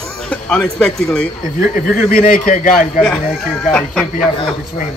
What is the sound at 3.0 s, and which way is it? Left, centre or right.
Speech, centre.